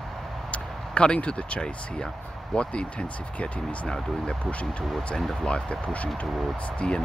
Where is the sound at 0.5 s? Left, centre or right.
Left.